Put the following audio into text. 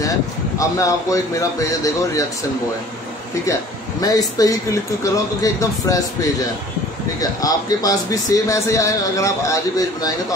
है। अब मैं आपको एक मेरा पेज देखो, रिएक्शन बॉय, ठीक है। मैं इस पे ही क्लिक कर रहा हूँ क्योंकि एकदम फ्रेश पेज है, ठीक है। आपके पास भी सेम ऐसे ही आएगा, अगर आप आज ही पेज बनाएंगे तो।